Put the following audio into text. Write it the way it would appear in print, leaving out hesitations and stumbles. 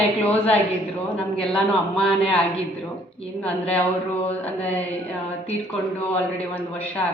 Close ಆಗಿದ್ದರು, ನಮಗೆಲ್ಲನೂ ಅಮ್ಮನೇ ಆಗಿದ್ದರು. ಏನು ಅಂದರೆ ಅವರು ಅಂದರೆ ತೀರ್ಕೊಂಡು ಆಲ್ರೆಡಿ ಒಂದು ವರ್ಷ.